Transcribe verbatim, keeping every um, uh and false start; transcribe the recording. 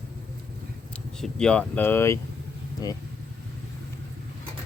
สุดยอดเลย นี่